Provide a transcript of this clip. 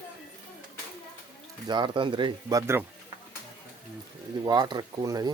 జాగ్రత్త రే, భద్రం. ఇది వాటర్ ఎక్కువ ఉన్నాయి.